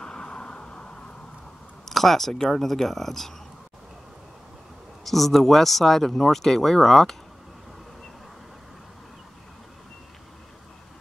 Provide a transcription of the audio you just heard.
Classic Garden of the Gods. This is the west side of North Gateway Rock.